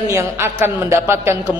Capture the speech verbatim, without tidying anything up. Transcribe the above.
Yang akan mendapatkan kemuliaan.